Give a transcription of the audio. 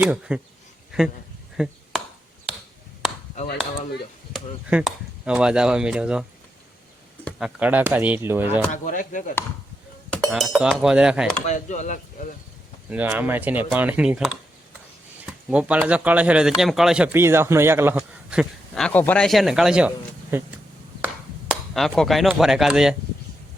ગયું. અવાજ આવવા માંડ્યો. અવાજ આવવા માંડ્યો. જો, આ કડાકા જ એટલું હોય જો. આખો રાખ નકર. હા, તો આખો જ રખાય. જો અલગ અલગ. જો, આમાં છે ને પાણી નીકળે. ગોપાલ જો કળશો લે તો કેમ કળશો પી જવાનો એકલો? આખો ભરાય છે ને કળશો? આખો કાંઈ ન ભરાય કાજે.